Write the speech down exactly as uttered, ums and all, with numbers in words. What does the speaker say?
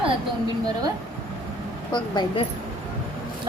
माझं तोंड बिन बरोबर. बघ बाई, धर.